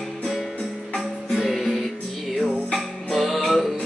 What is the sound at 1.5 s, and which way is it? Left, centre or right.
Music, centre.